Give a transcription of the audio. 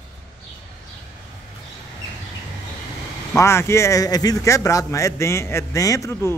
Mas aqui é vidro quebrado, mas é dentro do.